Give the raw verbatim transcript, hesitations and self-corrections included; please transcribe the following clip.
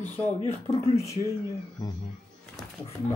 Писал, их приключения. Ушундай.